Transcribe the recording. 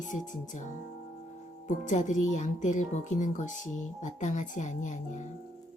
있을진저 목자들이 양떼를 먹이는 것이 마땅하지 아니하냐.